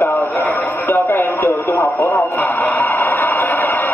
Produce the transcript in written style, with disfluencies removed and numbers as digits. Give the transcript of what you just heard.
Cờ cho các em trường trung học phổ thông.